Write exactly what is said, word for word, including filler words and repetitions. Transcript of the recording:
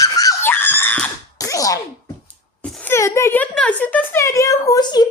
Це дев'ятнадцята серія гусі.